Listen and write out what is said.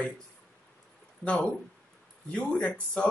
Now UXR